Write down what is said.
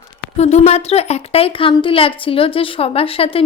শুধুমাত্র একটাই খামতি লাগছিল যে সবার সাথে।